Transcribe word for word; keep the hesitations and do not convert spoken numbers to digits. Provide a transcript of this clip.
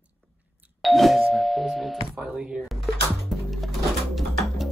Guys, my Postmates is finally here.